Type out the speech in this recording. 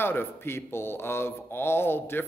Of people of all different